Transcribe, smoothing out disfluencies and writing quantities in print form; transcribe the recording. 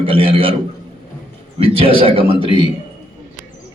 కళ్యాణ్ గారు, విద్యాశాఖ మంత్రి.